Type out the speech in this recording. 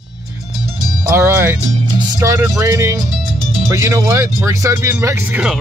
All right, started raining, but you know what? We're excited to be in Mexico,